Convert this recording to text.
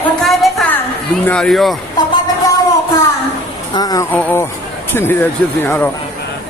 คนไข้ด้วยค่ะ လူနာတွေရော ต่อไปเป็นยาหกค่ะ အံ့အံ့အော်အော်ဖြစ်နေတဲ့ဖြစ်စဉ်ကတော့။